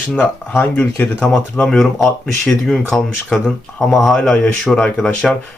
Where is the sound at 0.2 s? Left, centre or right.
Left.